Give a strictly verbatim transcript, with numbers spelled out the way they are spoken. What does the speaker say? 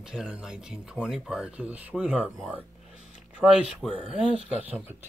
ten and nineteen twenty prior to the Sweetheart mark. Tri-square, eh, it's got some potential.